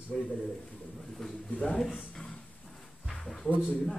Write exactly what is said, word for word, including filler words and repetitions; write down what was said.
Very dialectical, no? Because it divides, but also unites.